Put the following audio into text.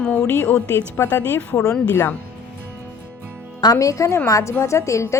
মৌরি ও তেজপাতা দিয়ে ফোড়ন দিলাম। আমি এখানে মাছ ভাজা তেলটা